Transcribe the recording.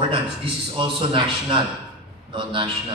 This is also national, no, national.